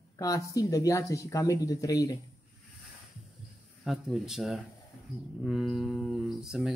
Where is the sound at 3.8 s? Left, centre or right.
Centre.